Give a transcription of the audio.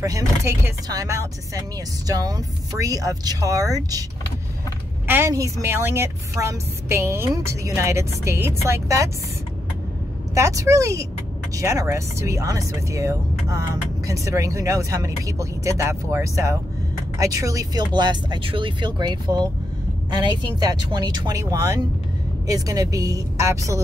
For him to take his time out to send me a stone free of charge, and he's mailing it from Spain to the United States, like that's really generous, to be honest with you, considering who knows how many people he did that for. So I truly feel blessed. I truly feel grateful. And I think that 2021 is going to be absolutely